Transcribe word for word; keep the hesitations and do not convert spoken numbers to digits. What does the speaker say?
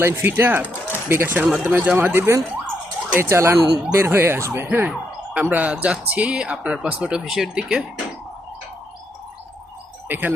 ফিটা বিকাশের মাধ্যমে জমা দিবেন, এই চালান বের হয়ে আসবে। হ্যাঁ, আমরা যাচ্ছি আপনার পাসপোর্ট অফিসের দিকে। এখানে।